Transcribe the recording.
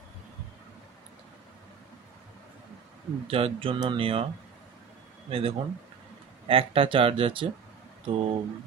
যার জন্য নেওয়া। এই দেখুন একটা চার্জ আছে, তো।